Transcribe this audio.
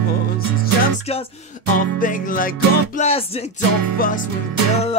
Horses, jump cuts, all fake like gold plastic. Don't fuss with real.